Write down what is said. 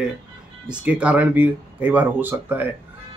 इसके कारण भी कई बार हो सकता है।